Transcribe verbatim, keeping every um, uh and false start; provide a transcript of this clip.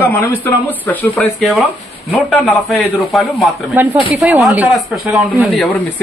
మనం ఇస్తున్నాము special price కేవలం నూట నలభై ఐదు రూపాయలు మాత్రమే. One forty five only. చాలా చాలా స్పెషల్ గా ఉంటుందండి, ఎవరు మిస్.